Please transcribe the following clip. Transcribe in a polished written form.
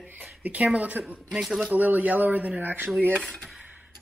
The camera makes it look a little yellower than it actually is.